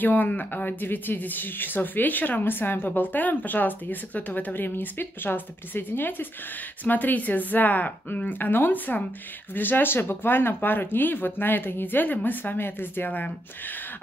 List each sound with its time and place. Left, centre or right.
0.0 s a woman's voice: left